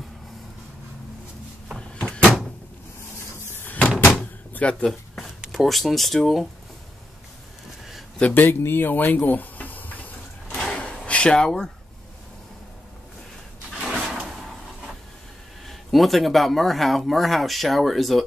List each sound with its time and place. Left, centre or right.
1.8 s door: centre
3.6 s door: left
4.2 s vehicle: centre
5.5 s speech: centre
8.2 s speech: centre
8.5 s a sound: left
10.6 s a sound: centre
13.7 s a sound: centre
15.6 s speech: centre